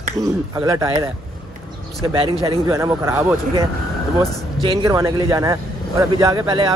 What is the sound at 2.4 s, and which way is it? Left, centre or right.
Speech, centre.